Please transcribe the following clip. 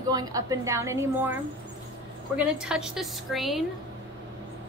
Going up and down anymore. We're gonna touch the screen.